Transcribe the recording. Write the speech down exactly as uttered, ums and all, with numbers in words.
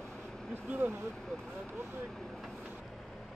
Vi smider noget.